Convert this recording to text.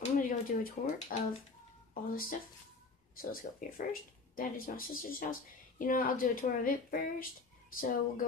I'm gonna go do a tour of all this stuff. So let's go up here first. That is my sister's house. You know, I'll do a tour of it first. So we'll go.